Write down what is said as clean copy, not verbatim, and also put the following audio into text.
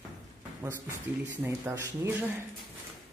Мы спустились на этаж ниже.